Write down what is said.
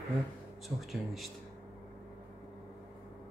Və çox genişdir.